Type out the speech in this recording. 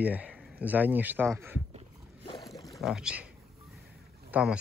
Je zadnji štap, znači tamo.